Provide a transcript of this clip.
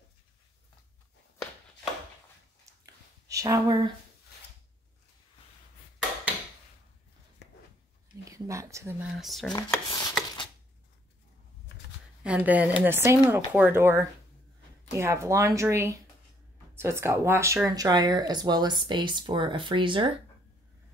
Shower. And again, back to the master. And then in the same little corridor, you have laundry. So it's got washer and dryer as well as space for a freezer.